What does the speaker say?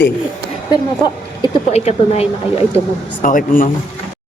Pero po, ito po ay katunayan na kayo ay tumubos. Okay po, ma'am.